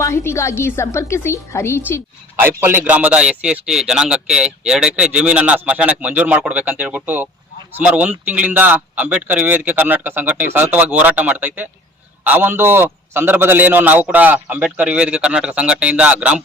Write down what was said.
ಮಾಹಿತಿಗಾಗಿ ಸಂಪರ್ಕಿಸಿ ಹರೀಚಿ. ಐಪಲ್ಲಿ ಗ್ರಾಮದ SC ST ಜನಾಂಗಕ್ಕೆ 2 ಎಕರೆ ಜಮೀನನ್ನ ಸ್ಮಶಾನಕ್ಕೆ ಮಂಜೂರು ಮಾಡ್ಕೊಡ್ಬೇಕಂತ ಹೇಳ್ಬಿಟ್ಟು ಸುಮಾರು ಒಂದು ತಿಂಗಳಿಂದ ಅಂಬೇಡ್ಕರ್ ವೇದಿಕೆ ಕರ್ನಾಟಕ ಸಂಘಟನೆ ಸತತವಾಗಿ ಹೋರಾಟ ಮಾಡ್ತೈತೆ. ಆ ಒಂದು ಸಂದರ್ಭದಲ್ಲಿ ಏನೋ ನಾವು ಕೂಡ ಅಂಬೇಡ್ಕರ್ ವೇದಿಕೆ ಕರ್ನಾಟಕ ಸಂಘಟನೆಯಿಂದ ಗ್ರಾಮ.